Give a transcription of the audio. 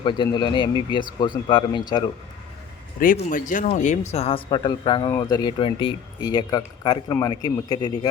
18లోనే MBBS కోర్సును ప్రారంభించారు. రేపు మధ్యాహ్నం ఎయిమ్స్ హాస్పిటల్ ప్రాంగణంలో జరిగేటువంటి ఈ యొక్క కార్యక్రమానికి ముఖ్య అతిథిగా.